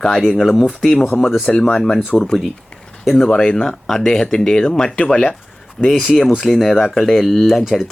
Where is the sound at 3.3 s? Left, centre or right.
Centre.